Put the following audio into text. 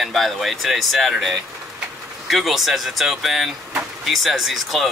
And by the way, today's Saturday. Google says it's open. He says he's closed.